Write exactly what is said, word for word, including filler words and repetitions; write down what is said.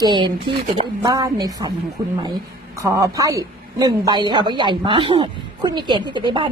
กณฑ์ที่จะได้บ้านในฝันของคุณไหม ขอไพ่หนึ่งใบเลยค่ะเพราะใหญ่มาก คุณมีเกณฑ์ที่จะได้บ้าน